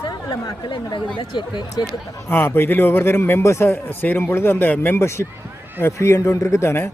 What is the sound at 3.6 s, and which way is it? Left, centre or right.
A man's voice, left.